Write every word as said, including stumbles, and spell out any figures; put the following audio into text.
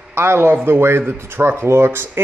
I love the way that the truck looks.